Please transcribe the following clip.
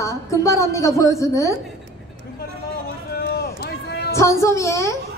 금발 언니가 보여주는 전소미의.